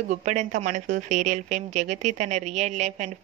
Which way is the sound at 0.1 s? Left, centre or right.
Right.